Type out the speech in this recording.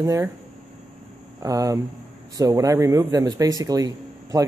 In there. So when I remove them, it's basically plug.